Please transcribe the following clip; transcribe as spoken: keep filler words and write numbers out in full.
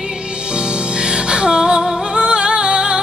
Oh.